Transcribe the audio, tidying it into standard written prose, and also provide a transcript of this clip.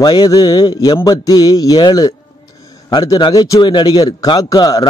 வயது 87. அடுத்து நகைச்சுவை நடிகர் காக்கா.